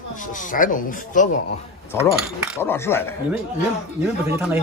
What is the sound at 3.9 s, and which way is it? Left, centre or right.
Speech, centre.